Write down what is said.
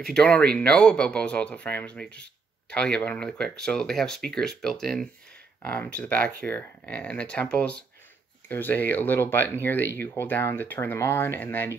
If you don't already know about Bose AltoFrames, let me just tell you about them really quick. So they have speakers built in to the back here, and the temples, there's a little button here that you hold down to turn them on, and then you